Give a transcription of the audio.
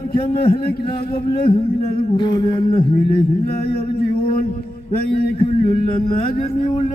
كما أهلكنا قبلهم من القرون أنهم إليهم لا يرجعون. وإن كل لما جميع.